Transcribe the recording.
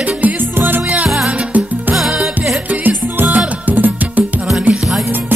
L'histoire ويا تهت l'histoire راني خايف.